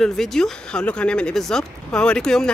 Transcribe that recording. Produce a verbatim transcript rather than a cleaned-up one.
الفيديو هقول لكم هنعمل إيه بالظبط وهوريكم يومنا.